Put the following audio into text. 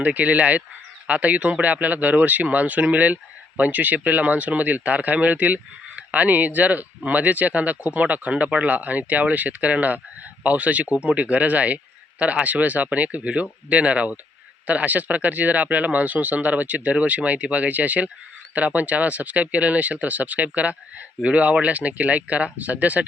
केलेल्या आहेत. आता इथून पुढे आपल्याला दरवर्षी मान्सून मिळेल. 25 एप्रिलला मान्सूनमधील तारखा मिळतील आणि जर मध्येच एखादा खूप मोठा खंड पडला आणि त्यावेळेस शेतकऱ्यांना पावसाची खूप मोठी गरज आहे, तर अशा वेळेस आपण एक व्हिडिओ देणार आहोत. तर अशाच प्रकारची जर आपल्याला मान्सून संदर्भाची दरवर्षी माहिती बघायची असेल तर आपण चॅनल सबस्क्राईब केलं नसेल तर सबस्क्राईब करा. व्हिडिओ आवडल्यास नक्की लाईक करा. सध्यासाठी.